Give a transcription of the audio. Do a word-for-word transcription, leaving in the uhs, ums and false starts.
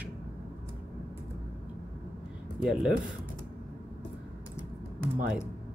Elif my.